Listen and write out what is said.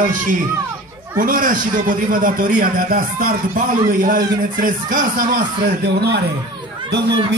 Și onoarea și deopotrivă datoria de a da start balului, el are, bineînțeles, gazda noastră de onoare, domnul.